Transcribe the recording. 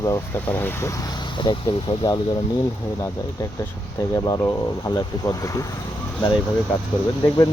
ব্যবস্থা করা হয়েছে। এটা একটা বিষয় যে আলু যেন নীল হয়ে না যায়, এটা একটা সবথেকে ভালো ভালো একটি পদ্ধতি। আপনারা এইভাবে কাজ করবেন, দেখবেন।